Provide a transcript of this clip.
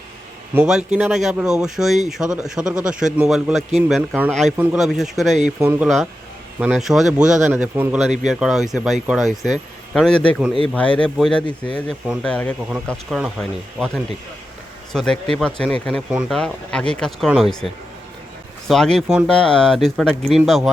Mobile কেনার আগে আপনারা অবশ্যই সতর্কতার সহিত মোবাইলগুলো কিনবেন, কারণ আইফোনগুলো বিশেষ করে এই ফোনগুলো মানে সহজে বোঝা যায় না যে ফোনগুলো রিপেয়ার করা হয়েছে বা ই করা হয়েছে। কারণ এই যে দেখুন, এই ভাইরে বইলা দিছে যে ফোনটা এর আগে কখনো কাজ করানো হয়নি, অথেন্টিক। সো দেখতেই পাচ্ছেন এখানে ফোনটা আগেই কাজ করানো হয়েছে। সো আগেই ফোনটা ডিসপ্লেটা গ্রিন বা হোয়াইট।